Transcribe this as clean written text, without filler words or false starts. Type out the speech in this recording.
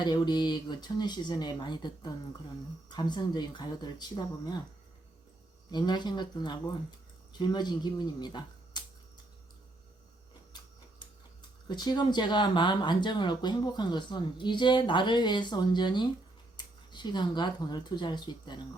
우리 그 청년 시절에 많이 듣던 그런 감성적인 가요들을 치다 보면 옛날 생각도 나고 젊어진 기분입니다. 지금 제가 마음 안정을 얻고 행복한 것은 이제 나를 위해서 온전히 시간과 돈을 투자할 수 있다는 거.